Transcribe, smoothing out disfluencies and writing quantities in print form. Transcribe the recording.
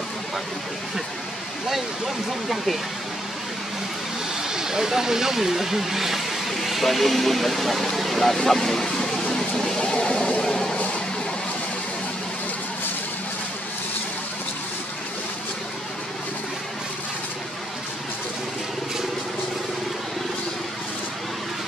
មិនខ្ញុំសុំចាំគេហើយដល់ខ្ញុំ បាទខ្ញុំមុនមិនឡាស្លាប់នេះ។